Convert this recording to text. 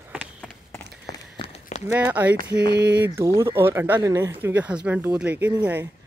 मैं आई थी दूध और अंडा लेने, क्योंकि हस्बैंड दूध लेके नहीं आए।